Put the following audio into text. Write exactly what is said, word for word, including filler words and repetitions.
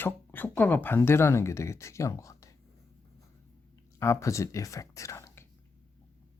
효, 효과가 반대라는 게 되게 특이한 것 같아. opposite effect라는 게.